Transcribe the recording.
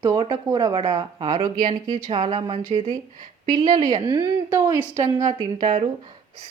తోటకూర వడ ఆరోగ్యానికి చాలా మంచిది. పిల్లలు ఎంతో ఇష్టంగా తింటారు.